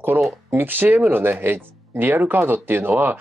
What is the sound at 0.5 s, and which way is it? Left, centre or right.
Speech, right.